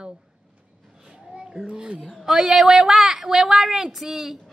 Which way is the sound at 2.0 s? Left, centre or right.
Centre.